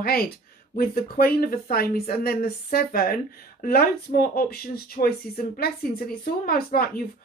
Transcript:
Head with the Queen of Athames and then the 7, loads more options, choices and blessings. And it's almost like you've